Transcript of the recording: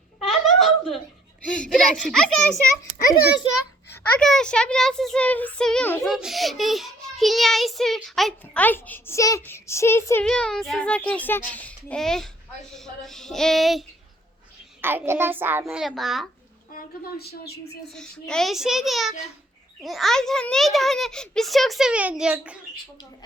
Ha, ne oldu? Dur Ayşe. Arkadaşlar, Prensi seviyor musunuz? Hülya'yı seviyor. Ay şey seviyor musunuz arkadaşlar? Arkadaşlar merhaba. Arkadaşlar şimdi senin saçını Şeydi ya. Ay neydi hani biz çok seviyorduk.